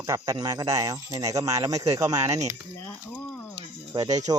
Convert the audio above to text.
กลับกันมาก็ได้เอาไหนๆก็มาแล้วไม่เคยเข้ามานะนี่ แล้วโอ้ เผื่อได้โชค